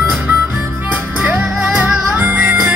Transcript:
Yeah, love me.